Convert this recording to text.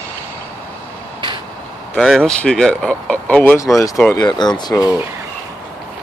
Dang, her shit got, her what's name started got down to.